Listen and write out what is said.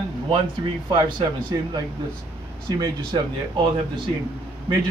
1, 3, 5, 7, same like this C major 7. They all have the same. Major.